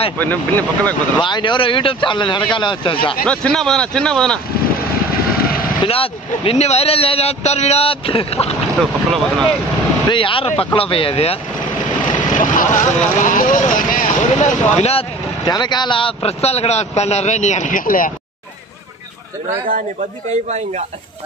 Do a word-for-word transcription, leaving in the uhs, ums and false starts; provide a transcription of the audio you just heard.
ఆయన ఎవరో YouTube channel వెనకాల వచ్చేసా. చిన్న బదనా చిన్న బదనా వినోద్ నిన్ను వైరల్ చేస్తారు వినోద్. పక్కలో బదనా. యారు పక్కలో పోయేది వినోద్? వెనకాల ప్రస్తుతాలు కూడా వస్తున్నారు నీ వెనకాలే. నీ బద్ది కైపోయి ఇంకా.